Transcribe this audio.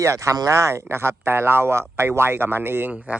ทำง่ายนะครับ แต่เราอะไปไวกับมันเองนะ